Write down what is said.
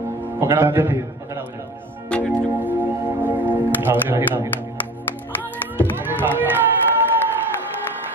पकड़ाओ। दादा पीर। पकड़ाओ जरा, उठाओ जरा, हिलाओ।